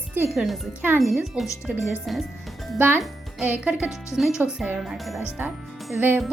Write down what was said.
Sticker'ınızı kendiniz oluşturabilirsiniz. Ben karikatür çizmeyi çok seviyorum arkadaşlar. Ve bu